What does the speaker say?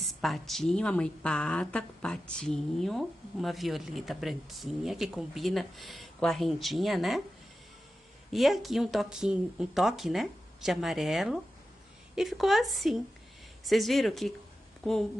Patinho, a mãe pata com patinho, uma violeta branquinha que combina com a rendinha, né? E aqui um toquinho, um toque, né, de amarelo. E ficou assim. Vocês viram que com